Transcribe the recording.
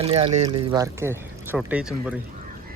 आले आले आले, बारके छोटे चिंबोरी.